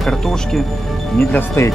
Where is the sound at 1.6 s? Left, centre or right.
Left.